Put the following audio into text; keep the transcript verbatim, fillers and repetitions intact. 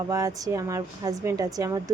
বাবা আছে, আমার হাজব্যান্ড আছে, আমার।